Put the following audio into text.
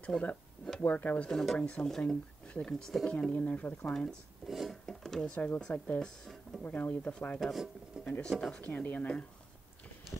Told at work I was going to bring something so they can stick candy in there for the clients. The other side looks like this. We're going to leave the flag up and just stuff candy in there.